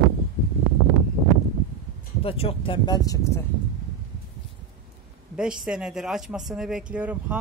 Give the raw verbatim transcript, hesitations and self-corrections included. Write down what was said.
Bu da çok tembel çıktı. Beş senedir açmasını bekliyorum.